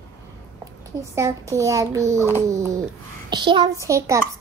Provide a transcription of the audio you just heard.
She's so yummy. She has hiccups.